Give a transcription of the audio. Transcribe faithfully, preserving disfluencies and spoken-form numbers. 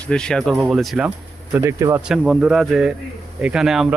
সাথে শেয়ার করব বলেছিলাম। তো দেখতে পাচ্ছেন বন্ধুরা যে এখানে আমরা।